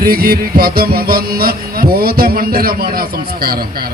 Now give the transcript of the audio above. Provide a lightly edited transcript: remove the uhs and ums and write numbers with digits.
പദം വന്ന ബോധമണ്ഡലമാണ് ആ സംസ്കാരം.